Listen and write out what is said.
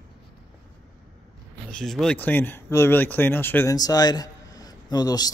She's really clean, really, really clean. I'll show you the inside. No little